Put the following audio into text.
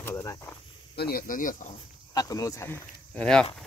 Nani ya sa? Tak no sa. Thấy không?